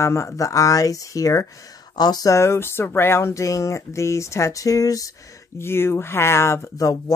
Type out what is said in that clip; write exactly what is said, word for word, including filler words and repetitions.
The eyes here. Also surrounding these tattoos, you have the